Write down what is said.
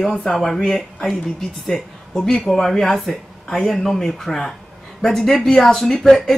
Ɔn sɛ awareɛ ayɛ biribi te sɛ obi kɔwareɛ asɛ ayɛ nnome koraa, but de biara so nipa.